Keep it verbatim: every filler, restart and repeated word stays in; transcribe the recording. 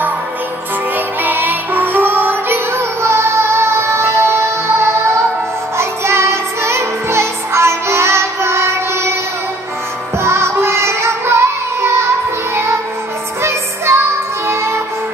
Only dreaming a whole new world, a dazzling place I never knew. But when I'm way up here, it's crystal clear.